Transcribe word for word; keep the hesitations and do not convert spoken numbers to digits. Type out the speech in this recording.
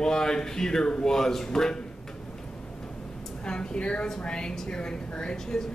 Why Peter was written. Um, Peter was writing to encourage his